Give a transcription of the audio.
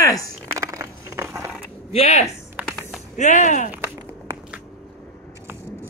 Yes! Yes! Yeah!